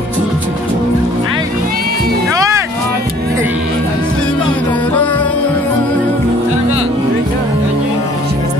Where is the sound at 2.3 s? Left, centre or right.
Centre.